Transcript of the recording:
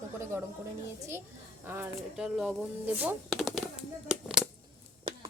করে গরম করে নিয়েছি। আর এটা লবণ দেব।